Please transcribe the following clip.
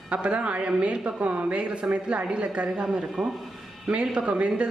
அப்போ தான் மேல் பக்கம் வேகிற சமயத்தில் அடியில் கருகாமல் இருக்கும். மேல் பக்கம் வெந்தது.